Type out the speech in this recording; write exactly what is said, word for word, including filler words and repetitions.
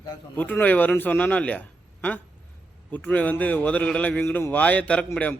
புற்றுநோய் வரும்னு சொன்னானா இல்லையா? ஆ, புற்றுநோய் வந்து உதடுகளெல்லாம் வீங்கிடும், வாயை திறக்க முடியாமல்.